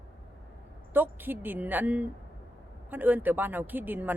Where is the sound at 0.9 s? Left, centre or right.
Centre.